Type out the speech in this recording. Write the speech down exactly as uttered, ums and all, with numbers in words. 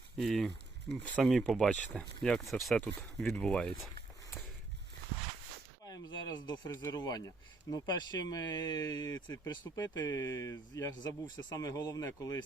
І самі побачите, як це все тут відбувається. Приступаємо зараз до фрезерування. Ну, перш чим е, це приступити, я забувся саме головне, коли.